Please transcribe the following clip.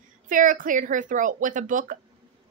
Feyre cleared her throat with a book.